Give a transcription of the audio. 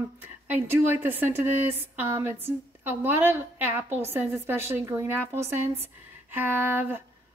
I do like the scent of this. It's a lot of apple scents, especially green apple scents, have